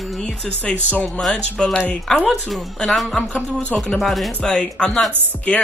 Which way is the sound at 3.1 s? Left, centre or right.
Left.